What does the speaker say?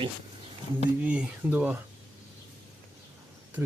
Дві, два.